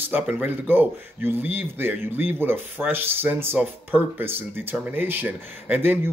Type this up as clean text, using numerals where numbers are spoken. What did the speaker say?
Up and ready to go. You leave there. You leave with a fresh sense of purpose and determination. And then you